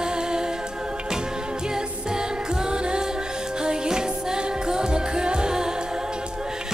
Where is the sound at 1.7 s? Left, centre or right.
Centre.